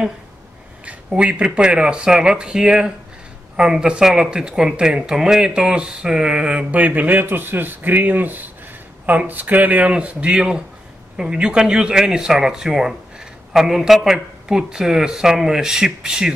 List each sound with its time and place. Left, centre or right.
0.8 s speech: centre